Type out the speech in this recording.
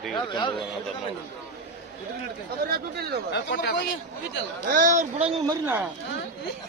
ಹಿಡ್ಕೊಂಡು ಹೋಗೋಣ ನೋಡಿ. ಬಿಡಂಗಿಲ್ಲ ಮರಿನಾ.